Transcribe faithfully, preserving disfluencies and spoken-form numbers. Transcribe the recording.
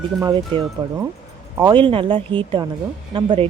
அதிகமாகவே தேவைப்படும். ஆயில் நல்லா ஹீட் ஆனதும் நம்ம ரெடி.